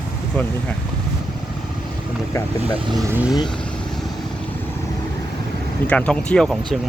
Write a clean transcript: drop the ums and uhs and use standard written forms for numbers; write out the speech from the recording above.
ทุกคนนี่ค่ะ บรรยากาศเป็นแบบนี้ มีการท่องเที่ยวของเชียง